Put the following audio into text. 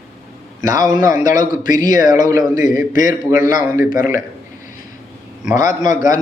நான் ஒன்றும் அந்த அளவுக்கு பெரிய அளவில் வந்து பேர் புகழ்லாம் வந்து பெறலை. மகாத்மா காந்தி.